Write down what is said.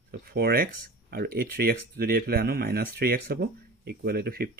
4x আৰু এই 3x যদি এইফালে আনো, -3x হ'ব, ইকুৱেল এইটো 50।